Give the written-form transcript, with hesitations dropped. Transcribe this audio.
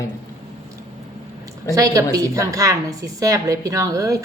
ใส่กะปิข้างๆ นี่สิแซ่บเลยพี่น้องเอ้ย